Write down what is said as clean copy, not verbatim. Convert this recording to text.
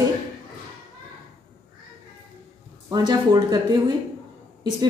पांचा fold करते हुए इस पे।